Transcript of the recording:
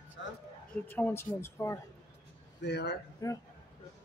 Huh? They're towing someone's car. They are? Yeah.